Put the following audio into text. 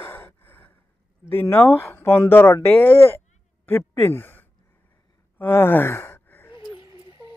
ଦିନ 15, ଡେ 15।